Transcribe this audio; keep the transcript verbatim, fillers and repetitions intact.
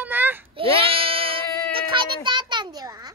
えー、じゃあ楓とあったんでは？